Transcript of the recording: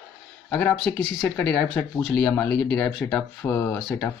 अगर आपसे किसी सेट का डिराइव्ड सेट पूछ लिया, मान लीजिए derived set of